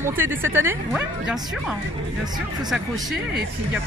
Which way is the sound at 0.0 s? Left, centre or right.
Centre.